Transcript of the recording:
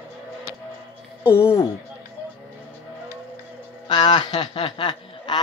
Ooh.